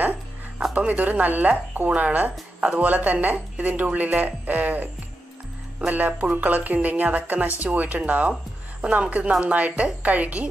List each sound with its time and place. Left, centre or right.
0.7 s speech: right